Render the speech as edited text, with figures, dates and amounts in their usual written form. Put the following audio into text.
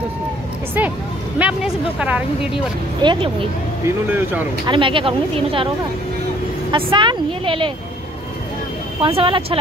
इससे मैं अपने से करा रही हूँ वीडियो, एक लूँगी। तीनों ले लो, चारों। अरे मैं क्या करूँगी तीनों चारों का। हसान ये ले ले, कौन सा वाला अच्छा।